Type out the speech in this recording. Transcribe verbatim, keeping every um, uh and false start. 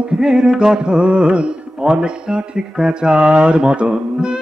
মুখের গঠন অনেকটা ঠিক প্যাঁচার মতন।